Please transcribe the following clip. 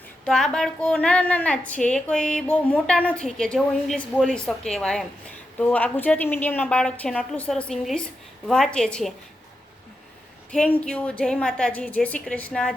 તો આ બાળકો નાના નાના જ છે, એ કોઈ બહુ મોટા નથી કે જેઓ ઇંગ્લિશ બોલી શકે એવા એમ. તો આ ગુજરાતી મીડિયમના બાળક છે ને આટલું સરસ ઇંગ્લિશ વાંચે છે. Thank you. જય માતાજી, જય શ્રી કૃષ્ણ.